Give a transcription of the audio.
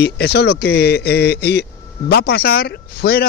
Y eso es lo que va a pasar fuera.